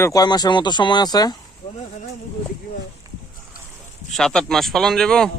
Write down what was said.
কয় মাসের মতো সময় আছে? 7-8 মাস ফলন যাব।